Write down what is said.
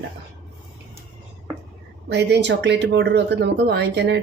മൈദയും ചോക്ലേറ്റ് പൗഡറും ഒക്കെ നമുക്ക് വാങ്ങിക്കാനായിട്ട്.